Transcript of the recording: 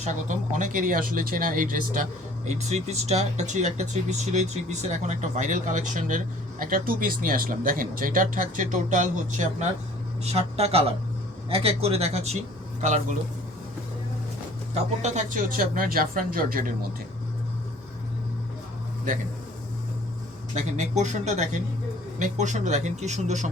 স্বাগতম। অনেকেরই আসলে চেনা এই ড্রেসটা, এই থ্রি পিসটা। একটা থ্রি পিস ছিল, এই থ্রি পিসের এখন একটা ভাইরাল কালেকশনের একটা টু পিস নিয়ে আসলাম। দেখেন, যেটার থাকছে টোটাল হচ্ছে আপনার 7টা কালার। এক এক করে দেখাচ্ছি কালারগুলো। কাপড়টা থাকছে হচ্ছে আপনার জাফরান জর্জেটের মধ্যে। দেখেন দেখেন নেক পোর্শনটা দেখেন, নেক পোর্শনটা দেখেন কি সুন্দর।